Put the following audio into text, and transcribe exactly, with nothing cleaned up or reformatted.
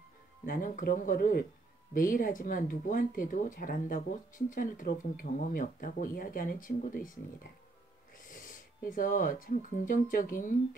나는 그런 거를 매일 하지만 누구한테도 잘한다고 칭찬을 들어본 경험이 없다고 이야기하는 친구도 있습니다. 그래서 참 긍정적인.